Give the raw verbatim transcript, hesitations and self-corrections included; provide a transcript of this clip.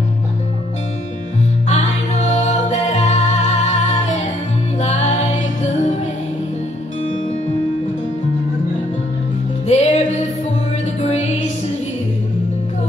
I know that I am like the rain, there before the grace of you.